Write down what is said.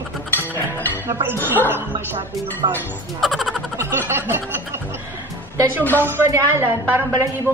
Napaigsi lang masyado yung bangs niya. Tapos yung bangs pa ni Alan, parang balahibo.